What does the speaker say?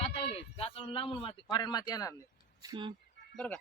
कातळ घ्यायचं, कातळून लांबून माती, खोऱ्यान माती येणार नाही. बरं का?